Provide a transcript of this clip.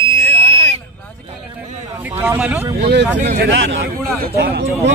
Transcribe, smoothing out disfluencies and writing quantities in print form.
Common. కూడా.